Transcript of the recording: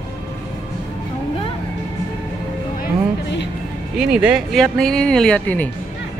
Mau nggak? Mau es krim. Ini deh, lihat nih, ini lihat ini.